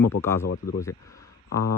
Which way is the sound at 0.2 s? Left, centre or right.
Centre.